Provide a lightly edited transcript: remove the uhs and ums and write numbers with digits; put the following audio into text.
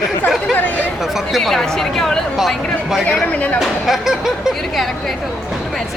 സത്യം പറയേ. സത്യം പറയാം. ശരിക്കും അവള് ഭയങ്കര ഭയങ്കര ഈ ഒരു ക്യാരക്ടറായിട്ട് ഒട്ടും മാച്ച്.